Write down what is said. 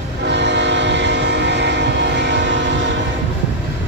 (no speech)